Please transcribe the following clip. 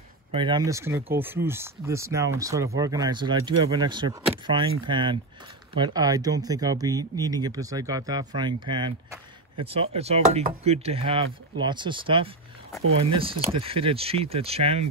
Right, I'm just going to go through this now and sort of organize it. I do have an extra frying pan, but I don't think I'll be needing it because I got that frying pan. It's already good to have lots of stuff. Oh, and this is the fitted sheet that Shannon